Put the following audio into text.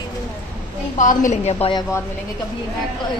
नहीं, बाद में लेंगे अबाया, बाद में लेंगे कभी। मैं।